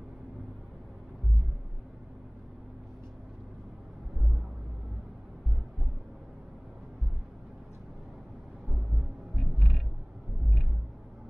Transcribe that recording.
(no speech)